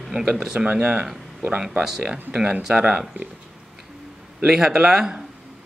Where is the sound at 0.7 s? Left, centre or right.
Right.